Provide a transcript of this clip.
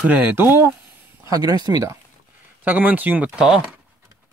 그래도 하기로 했습니다. 자, 그러면 지금부터.